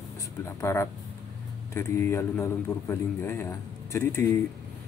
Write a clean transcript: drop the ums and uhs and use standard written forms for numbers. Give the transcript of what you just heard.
Sebelah barat dari alun-alun Purbalingga ya. Jadi di